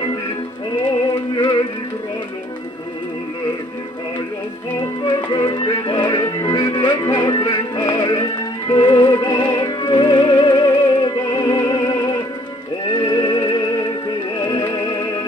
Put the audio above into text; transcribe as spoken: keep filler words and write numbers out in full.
Anieli grają, króle witają, pasterze śpiewają, bydlęta klękają, cuda, cuda.